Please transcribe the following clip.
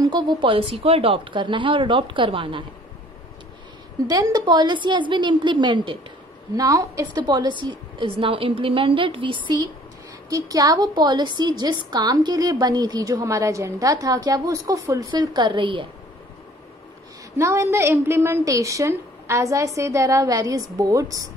उनको वो पॉलिसी को अडॉप्ट करना है और अडॉप्ट करवाना है। Then the policy has been implemented. Now if the policy is now implemented, we see कि क्या वो पॉलिसी जिस काम के लिए बनी थी, जो हमारा एजेंडा था, क्या वो उसको फुलफिल कर रही है। Now in the implementation, as I say, there are various boards.